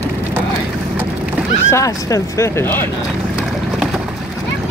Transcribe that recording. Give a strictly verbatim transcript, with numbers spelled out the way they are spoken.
Nice. The size of that fish. Oh, nice.